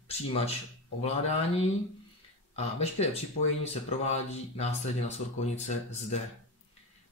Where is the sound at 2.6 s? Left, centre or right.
Centre.